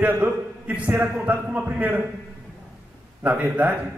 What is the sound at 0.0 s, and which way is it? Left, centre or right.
A man's voice, right.